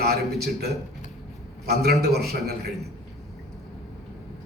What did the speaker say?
ആരംഭിച്ചിട്ട് 12 വർഷങ്ങൾ കഴിഞ്ഞു.